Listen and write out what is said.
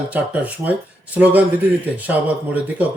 4টার সময় স্লোগান দিতে দিতে শাহবাগ মোড়ের দিকে।